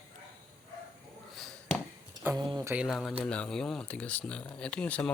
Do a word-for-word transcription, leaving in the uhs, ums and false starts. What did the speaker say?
Ang kailangan nyo lang yung matigas na. Ito yung sa mga